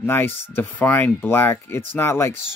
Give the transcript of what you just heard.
Nice defined black. It's not like